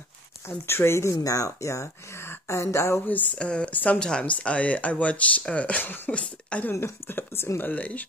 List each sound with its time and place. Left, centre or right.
0.5 s speech: left
1.2 s speech: left
3.1 s speech: left
3.3 s speech: centre
6.7 s speech: left
7.7 s speech: left